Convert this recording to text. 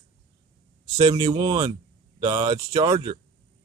71 Dodge Charger.